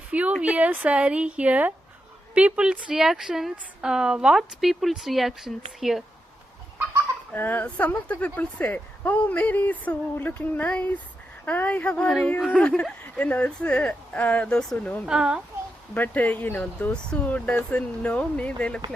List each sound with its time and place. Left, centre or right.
0.1 s a sound: centre
0.4 s a woman's voice: right; by 6.0 s centre
7.3 s speech: left
15.0 s a woman's voice: centre
16.0 s speech: left